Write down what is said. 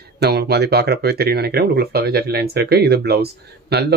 நான் உங்களுக்கு மாதிரி பார்க்குறப்பவே தெரியும் நினைக்கிறேன். உங்களுக்கு ஃபுல்லாகவே ஜரி லைன்ஸ் இருக்குது. இது பிளவுஸ். நல்ல